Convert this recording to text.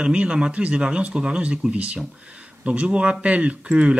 La matrice de variance covariance des coefficients. Donc je vous rappelle que